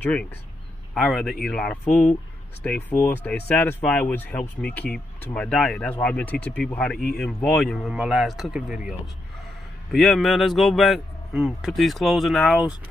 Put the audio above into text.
Drinks. I rather eat a lot of food, stay full, stay satisfied, which helps me keep to my diet. That's why I've been teaching people how to eat in volume in my last cooking videos. But yeah, man, let's go back and put these clothes in the house.